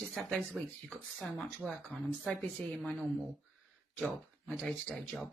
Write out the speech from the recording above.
Just have those weeks you've got so much work on. I'm so busy in my normal job, my day-to-day job.